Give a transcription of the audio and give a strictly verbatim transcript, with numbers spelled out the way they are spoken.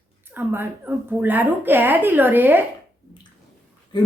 আমার ফুলারু কে দিল রে?